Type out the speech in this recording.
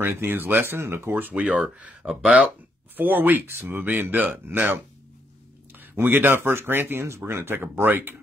Corinthians lesson, and of course we are about 4 weeks from being done. Now, when we get down to 1 Corinthians, we're going to take a break.